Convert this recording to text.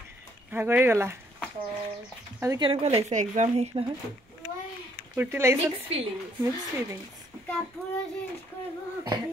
ভাগৰি গ'লা? আজি কেনেকুৱা লাগিছে? এক্সাম শেষ নহয়, ফূৰ্তি লাগিছে? Mix feelings. কাপোৰো চেঞ্জ কৰিব।